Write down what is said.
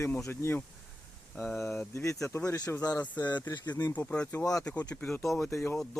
Може, днів. Дивіться, то вирішив зараз трішки з ним попрацювати, хочу підготовити його до.